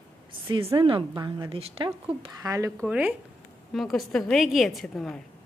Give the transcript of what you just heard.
Season of বাংলাদেশটা খুব ভালো করে মুখস্থ হয়ে গিয়েছে তোমার।